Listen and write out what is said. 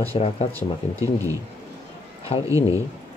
Masyarakat semakin tinggi. Hal ini